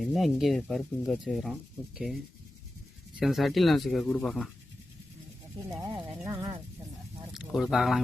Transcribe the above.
என்ன இங்கே பருப்பு இங்கே வச்சுக்கிறோம். ஓகே, சரி, அந்த சட்டியில் நான் வச்சுக்க கொடு பார்க்கலாம். சட்டியில் வெள்ளம்லாம் இருக்குங்க பருப்பு. கொடு பார்க்கலாம்.